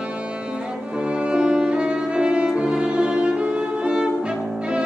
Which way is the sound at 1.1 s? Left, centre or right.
Centre.